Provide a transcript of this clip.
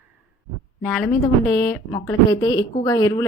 నేల మీద ఉండే మొక్కలకైతే ఎక్కువగా ఎరువులు.